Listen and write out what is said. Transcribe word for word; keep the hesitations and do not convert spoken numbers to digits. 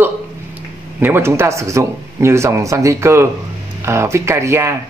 Nếu mà chúng ta sử dụng như dòng răng dây cơ à, Vicaria.